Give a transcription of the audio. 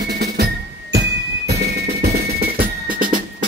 (no speech)